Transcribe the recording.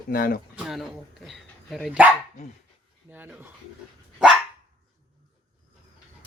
Nano. Nano, okay, variety nano.